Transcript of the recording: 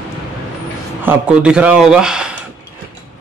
आपको दिख रहा होगा।